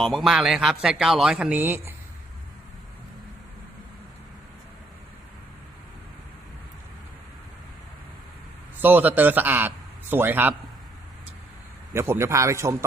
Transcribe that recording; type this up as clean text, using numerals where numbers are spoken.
มากๆเลยครับ Z900 คันนี้ โซ่สเตอร์สะอาดสวยครับ เดี๋ยวผมจะพาไปชมต่อ